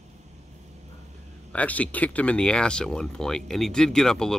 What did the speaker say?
I actually kicked him in the ass at one point, and he did get up a little.